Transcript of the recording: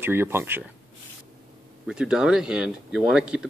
Through your puncture. With your dominant hand, you'll want to keep the